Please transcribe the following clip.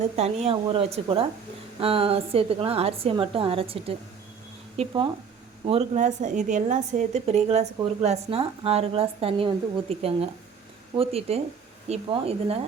தனியாக ஊற வச்சு கூட சேர்த்துக்கலாம். அரிசியை மட்டும் அரைச்சிட்டு இப்போ ஒரு கிளாஸ் இது எல்லாம் சேர்த்து பெரிய கிளாஸுக்கு ஒரு கிளாஸ்னால் 6 கிளாஸ் தண்ணி வந்து ஊற்றிக்கோங்க. ஊற்றிட்டு இப்போ இதில்.